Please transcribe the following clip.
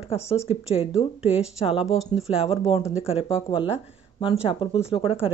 అస్సలు స్కిప్ చేయొద్దు, టేస్ట్ చాలా బాగుంది, ఫ్లేవర్ బాగుంటుంది కరివేపాకు వల్ల. మనం చేపల పులుసులో కూడా.